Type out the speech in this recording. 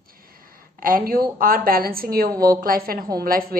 And you are balancing your work life and home life.